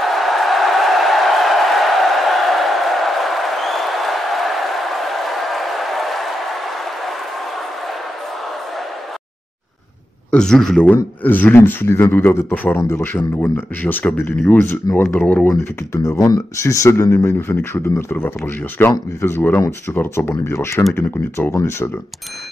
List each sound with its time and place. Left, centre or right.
0.0 s a sound: centre
10.3 s speech: centre
11.2 s speech: left
15.1 s speech: left
15.9 s speech: left
16.2 s speech: left
19.2 s speech: left
20.9 s speech: left
21.5 s speech: left